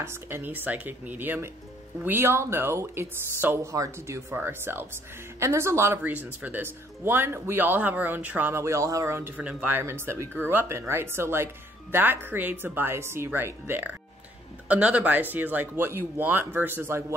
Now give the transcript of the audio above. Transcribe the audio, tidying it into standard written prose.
Ask any psychic medium. We all know it's so hard to do for ourselves. And there's a lot of reasons for this. One, we all have our own trauma. We all have our own different environments that we grew up in, right? So like that creates a bias right there. Another bias is like what you want versus like what